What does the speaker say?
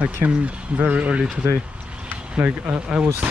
I came very early today. Like I was